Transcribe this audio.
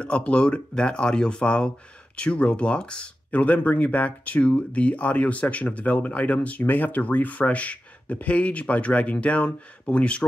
Upload that audio file to Roblox. It'll then bring you back to the audio section of development items. You may have to refresh the page by dragging down, but when you scroll